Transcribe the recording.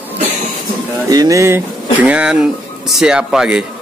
Ini dengan siapa nggih?